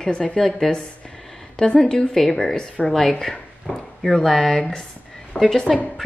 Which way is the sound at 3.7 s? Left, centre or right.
Centre.